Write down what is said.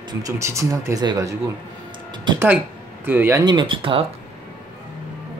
좀 지친 상태에서 해가지고 부탁, 그 얀님의 부탁.